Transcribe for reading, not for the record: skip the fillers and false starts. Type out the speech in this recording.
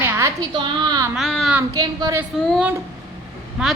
હાથી તો આમ આમ કેમ કરે સૂંઢ?